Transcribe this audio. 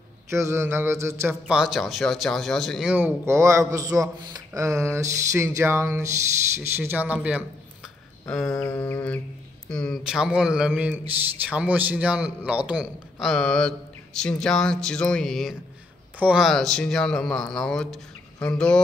就是那个在发假消息，因为国外不是说，新疆那边，强迫人民，强迫新疆劳动，新疆集中营迫害新疆人嘛，然后很多。